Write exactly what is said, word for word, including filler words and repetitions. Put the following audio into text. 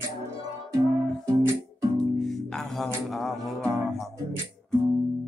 Ah, ah, ah, ah.